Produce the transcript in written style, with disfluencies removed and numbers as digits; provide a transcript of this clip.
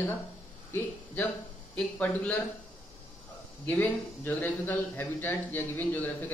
कि जब एक particular given geographical habitat या गिवन ज्योग्राफिकल।